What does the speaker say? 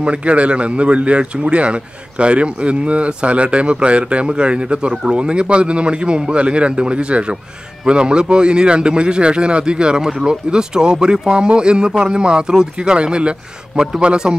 മണിക്ക് ഇടയിലാണ്. ഇന്ന് വെള്ളിയാഴ്ചയും കൂടിയാണ്. കാര്യം ഇന്ന് സല time prayer time കഴിഞ്ഞിട്ട് തുറക്കുള്ളൂ. ഒന്നെങ്കിൽ 11 മണിക്ക് മുമ്പ് അല്ലെങ്കിൽ 2 മണിക്ക് ശേഷം. ഇപ്പോൾ നമ്മളിപ്പോൾ ഇനി 2 മണിക്ക് ശേഷം ഇതിനകത്തേക്ക് കയറാൻ പറ്റുള്ളൂ. ഇത് സ്ട്രോബെറി ഫാം എന്ന് പറഞ്ഞ് മാത്രം ഒതുക്കി കളയുന്നില്ല, മറ്റു പല